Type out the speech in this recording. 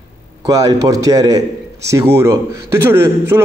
Qua il portiere sicuro. Attenzione sulla